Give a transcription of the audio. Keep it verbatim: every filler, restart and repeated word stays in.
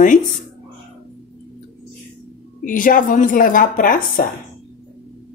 E já vamos levar para assar.